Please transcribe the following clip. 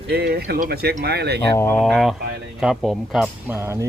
เอ๊ะรถมาเช็คไหมอะไรอย่างเงี้ยพอมันนานไปอะไรอย่างเงี้ย ครับผมครับอันนี้